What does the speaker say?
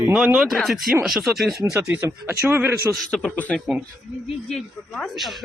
0037 688. А чого ви вирішили, що це пропускний пункт? Відійдіть, будь ласка.